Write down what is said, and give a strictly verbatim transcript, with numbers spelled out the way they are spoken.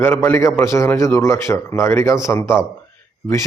नगरपालिका प्रशासनाचे दुर्लक्ष, नागरिकांत संताप. विशेष.